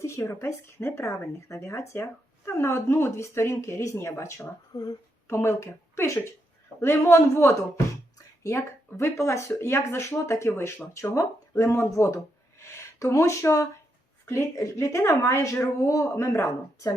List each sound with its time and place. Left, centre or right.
0.0 s speech: left
4.7 s speech: left
5.3 s speech: left